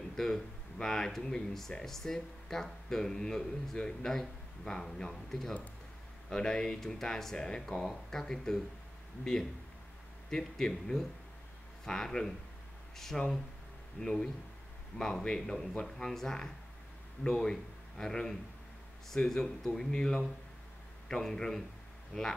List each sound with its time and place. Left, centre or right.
0.1 s speech: centre
19.9 s speech: centre